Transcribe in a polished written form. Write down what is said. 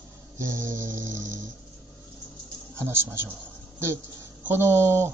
話しましょう。で、この